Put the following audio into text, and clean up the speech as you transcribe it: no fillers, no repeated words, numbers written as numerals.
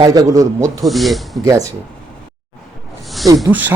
জায়গাগুলোর মধ্য দিয়ে গেছে। এই।